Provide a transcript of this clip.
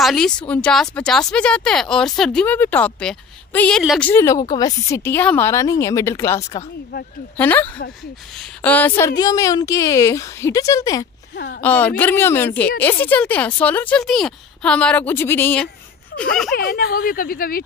40, 49, 50 पे जाता है और सर्दी में भी टॉप पे है। भाई ये लग्जरी लोगों का वैसे सिटी है, हमारा नहीं है मिडिल क्लास का, है ना। सर्दियों में उनके हीटर चलते हैं, हाँ, और गर्मियों में उनके एसी चलते हैं, सोलर चलती हैं, हमारा कुछ भी नहीं है। ना वो भी कभी कभी।